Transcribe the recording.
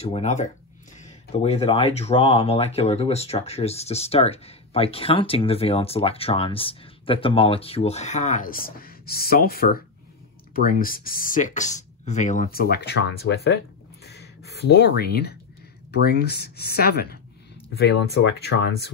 To another. The way that I draw molecular Lewis structures is to start by counting the valence electrons that the molecule has. Sulfur brings 6 valence electrons with it. Fluorine brings 7 valence electrons.